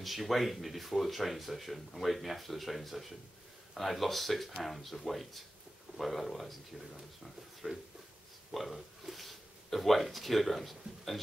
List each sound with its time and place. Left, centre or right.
0.0 s speech: centre
7.7 s speech: right
8.5 s speech: centre